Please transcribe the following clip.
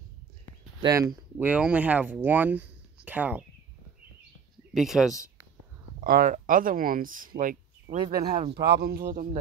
Then we only have one cow because our other ones, like, we've been having problems with them.